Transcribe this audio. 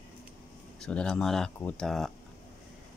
So dah lama dah aku tak.